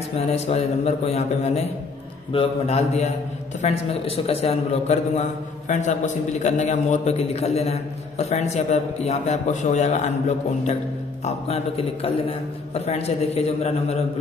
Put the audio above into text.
मैंने इस वाले नंबर को यहाँ पे मैंने ब्लॉक में डाल दिया है। तो फ्रेंड्स मैं इसको कैसे अनब्लॉक कर दूंगा। फ्रेंड्स आपको सिंपली करना क्या, मोर पे क्लिक कर लेना है और फ्रेंड्स यहाँ पे आपको शो हो जाएगा अनब्लॉक कॉन्टैक्ट, आपको यहाँ पे क्लिक कर लेना है। और फ्रेंड्स ये देखिए जो मेरा नंबर है।